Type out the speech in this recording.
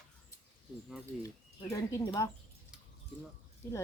สี่ห้าสี่ ไปเดินกินอยู่บ่ กินแล้ว กินเลย